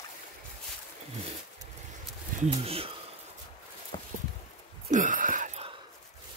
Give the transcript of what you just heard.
よいしょ。